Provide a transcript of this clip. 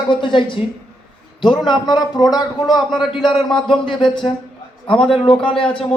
করতে চাইছি, ধরুন আপনারা প্রোডাক্টগুলো আপনারা ডিলারের মাধ্যম দিয়ে বেচছেন, আমাদের লোকালে আছে।